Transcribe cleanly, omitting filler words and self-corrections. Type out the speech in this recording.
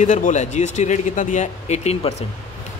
इधर बोला है जीएसटी रेट कितना दिया है, 18%।